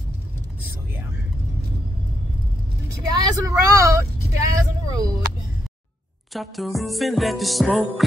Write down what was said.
So yeah. Keep your eyes on the road. Keep your eyes on the road. Drop the roof and let the smoke.